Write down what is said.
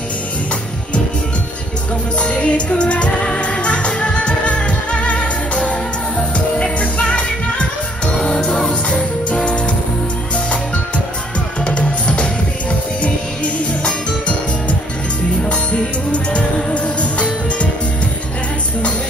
You're gonna stick around. Everybody knows. Maybe I'll be here. Maybe I'll see you around. That's the way.